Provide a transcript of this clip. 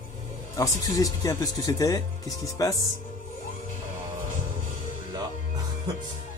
Alors si tu nous expliquais un peu ce que c'était, qu'est-ce qui se passe? Là.